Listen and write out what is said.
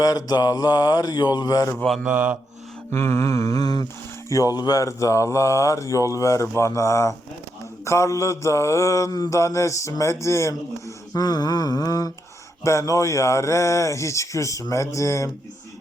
Ver dağlar, yol ver bana. Yol ver dağlar, yol ver bana. Karlı dağından esmedim. Ben o yare hiç küsmedim.